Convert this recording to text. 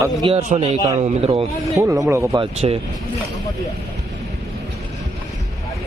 1191 મિત્રો, ફૂલ નબળો કપાસ છે.